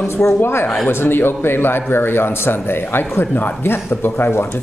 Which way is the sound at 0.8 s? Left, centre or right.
Left.